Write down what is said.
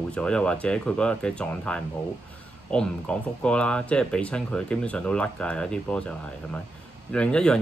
咗，又或者佢嗰日嘅狀態唔好。我唔講福哥啦，即係俾親佢基本上都甩㗎，有啲波就係，係咪？另一樣。